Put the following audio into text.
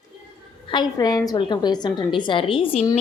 Hi friends, welcome to SM Trendy Sarees.